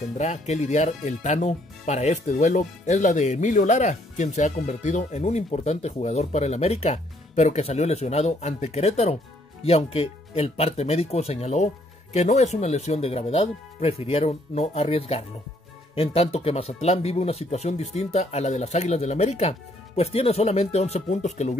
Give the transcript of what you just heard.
Tendrá que lidiar el Tano para este duelo es la de Emilio Lara, quien se ha convertido en un importante jugador para el América, pero que salió lesionado ante Querétaro. Y aunque el parte médico señaló que no es una lesión de gravedad, prefirieron no arriesgarlo. En tanto que Mazatlán vive una situación distinta a la de las Águilas del América, pues tiene solamente 11 puntos que lo